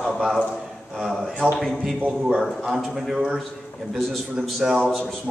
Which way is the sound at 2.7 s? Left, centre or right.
Centre.